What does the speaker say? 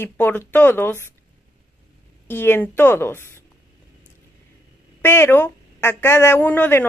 Y por todos y en todos. Pero a cada uno de